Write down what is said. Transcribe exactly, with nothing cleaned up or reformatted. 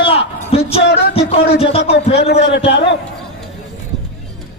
పిచ్చోడు తిక్కోడు జతకు పేర్లు కూడా పెట్టారు.